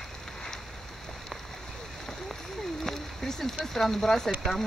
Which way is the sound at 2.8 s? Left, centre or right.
Centre.